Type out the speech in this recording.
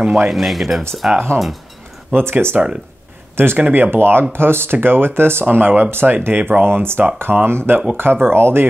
and white negatives at home. Let's get started. There's going to be a blog post to go with this on my website, daverollins.com, that will cover all the